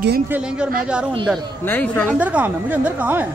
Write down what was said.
Game खेलेंगे और मैं जा रहा हूँ अंदर। नहीं, मुझे अंदर काम है, मुझे अंदर काम है।